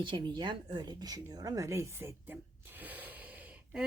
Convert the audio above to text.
Geçemeyeceğim. Öyle düşünüyorum. Öyle hissettim.